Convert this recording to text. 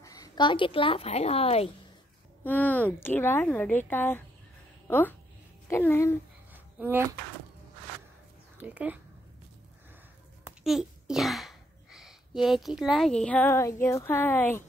Có chiếc lá phải rồi. Ừ, chiếc lá này đi ta. Ủa, cái này nè. Cái yeah, chiếc lá gì thôi, vô hai.